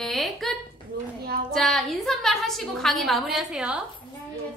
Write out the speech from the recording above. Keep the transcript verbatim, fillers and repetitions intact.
네, 끝. 자, 인사말 하시고 강의 마무리하세요. 안녕히 계세요.